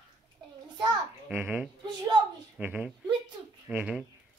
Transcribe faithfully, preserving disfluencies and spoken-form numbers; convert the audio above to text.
Isombe. Mhm. Mushowi. Mhm. Mitutu. Mhm.